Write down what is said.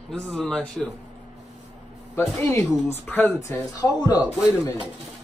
This is a nice shoe. But anywho's, present tense. Hold up, wait a minute.